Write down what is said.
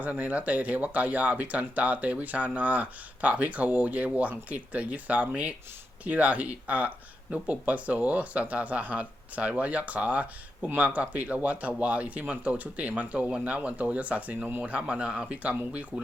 Sāsane rate. Devakāyā abhikkantā, te vijānātha bhikkhavo, ye vohaṃ kittayissāmi, girāhi anupubbaso. Sattasahassā va yakkhā, bhummā kāpilavatthavā, iddhimanto jutimanto, vaṇṇavanto yasassino, modamānā abhikkāmuṃ, bhikkhūnaṃ.